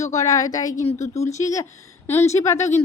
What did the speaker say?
করা হয়, তাই কিন্তু তুলসী পাতাও কিন্তু।